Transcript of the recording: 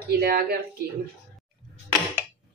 ആകെ ഇളക്കി.